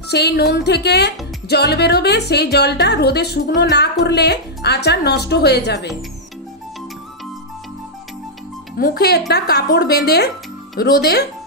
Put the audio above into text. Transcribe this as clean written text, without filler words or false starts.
সেই নুন থেকে জল বেরোবে, সেই জলটা রোদে শুকনো না করলে আচার নষ্ট হয়ে যাবে। মুখে একটা কাপড় বেঁধে রোদে।